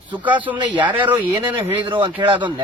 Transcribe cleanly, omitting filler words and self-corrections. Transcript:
ಸುಖ ಸುಮ್ನೆ ಯಾರ್ಯಾರೋ ಏನೇನೋ ಹೇಳಿದ್ರು ಅಂತ ಹೇಳಿ ಅದೊಂದು.